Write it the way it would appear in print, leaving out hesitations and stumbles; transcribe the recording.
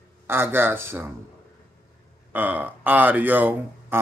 I got some audio.